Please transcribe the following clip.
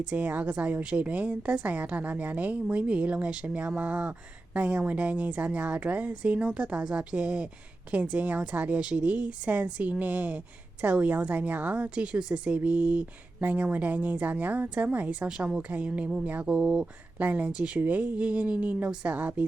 ကျင်းအားကစားရုံရှိတွင် သက်ဆိုင်ရာဌာနများနှင့် မွေးမြူရေးလုပ်ငန်းရှင်များမှ နိုင်ငံဝန်ထမ်းငြိမ်းစားများအတွက် ဈေးနှုန်းသက်သာစွာဖြင့် ခင်းကျင်းရောင်းချလျက်ရှိသည့် ဆန်ဆီနှင့် ကြက်ဥရောင်းဆိုင်များအား ကြည့်ရှုစစ်ဆေးပြီး နိုင်ငံဝန်ထမ်းငြိမ်းစားများ ကျန်းမာရေးစောင့်ရှောက်မှုခံယူနေမှုများကို လိုက်လံကြည့်ရှု၍ ရင်းရင်းနှီးနှီးနှုတ်ဆက်အားပေး